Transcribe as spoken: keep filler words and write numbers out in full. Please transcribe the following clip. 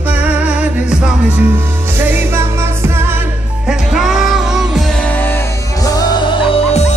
Fine as long as you stay by my side and don't let go.